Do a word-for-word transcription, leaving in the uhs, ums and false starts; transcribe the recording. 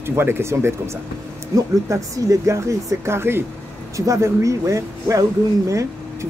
Tu vois des questions bêtes comme ça. Non, le taxi, il est garé, c'est carré. Tu vas vers lui, ouais, where are you going, man? Tu